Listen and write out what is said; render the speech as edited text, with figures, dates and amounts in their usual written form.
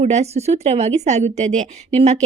ಕೂಡ ಸುಸೂತ್ರವಾಗಿ ಸಾಗುತ್ತದೆ. ನಿಮ್ಮ.